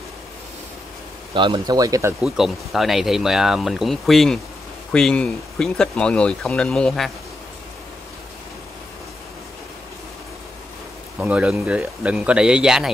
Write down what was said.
Rồi mình sẽ quay cái tờ cuối cùng. Tờ này thì mà mình cũng khuyến khích mọi người không nên mua ha. Mọi người đừng có để ý giá này.